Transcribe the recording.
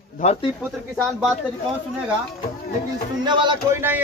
धरती पुत्र किसान बात तेरी कौन सुनेगा, लेकिन सुनने वाला कोई नहीं।